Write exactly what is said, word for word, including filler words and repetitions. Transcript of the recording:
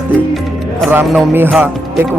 रामनवमी हा एक.